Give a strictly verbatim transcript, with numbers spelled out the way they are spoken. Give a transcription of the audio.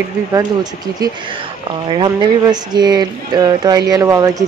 भी बंद हो चुकी थी और हमने भी बस ये टॉय लिया लुबाबा की।